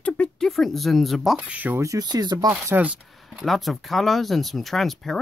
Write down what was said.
A bit different than the box shows. You see, the box has lots of colors and some transparent.